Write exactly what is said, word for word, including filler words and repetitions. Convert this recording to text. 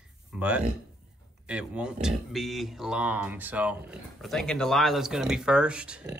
But it won't be long. So we're thinking Delilah's gonna be first.